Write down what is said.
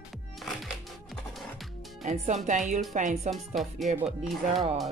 And sometimes you'll find some stuff here, but these are all.